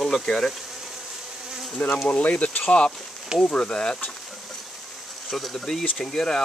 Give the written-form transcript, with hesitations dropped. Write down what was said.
Look at it. And then I'm going to lay the top over that so that the bees can get out.